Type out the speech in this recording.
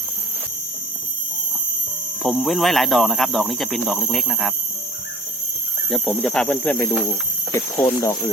ผมเว้นไว้หลายดอกนะครับ ดอกนี้จะเป็นดอกเล็กๆนะครับ เดี๋ยวผมจะพาเพื่อนๆไปดูเห็ดโคนดอกอื่น